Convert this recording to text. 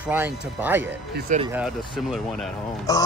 Trying to buy it. He said he had a similar one at home.